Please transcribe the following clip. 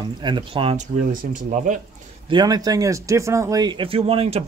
And the plants really seem to love it. The only thing is, definitely, if you're wanting to